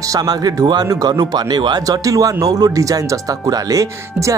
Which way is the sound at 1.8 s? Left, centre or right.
Right.